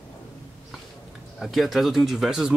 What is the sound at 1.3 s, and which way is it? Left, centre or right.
Speech, centre.